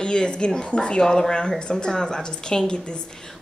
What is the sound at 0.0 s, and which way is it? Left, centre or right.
Speech, left.